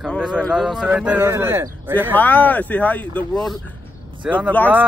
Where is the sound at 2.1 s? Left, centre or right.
Centre.